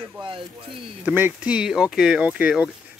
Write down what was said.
Boil tea. To make tea, okay.